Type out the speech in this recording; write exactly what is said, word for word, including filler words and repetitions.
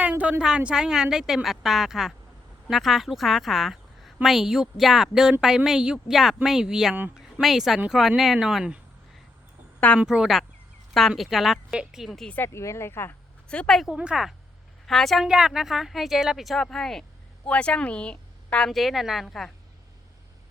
รงทนทานใช้งานได้เต็มอัตราค่ะ นะคะ ลูกค้าค่ะ ไม่ยุบยาบเดินไปไม่ยุบยาบไม่เวียง ไม่สั่นคลอนแน่นอน ตาม Product ตามเอกลักษณ์ทีม ที แซด Event เลยค่ะ ซื้อไปคุ้มค่ะ หาช่างยากนะคะ ให้เจ๊รับผิดชอบให้ กลัวช่างนี้ตามเจ๊นานๆค่ะ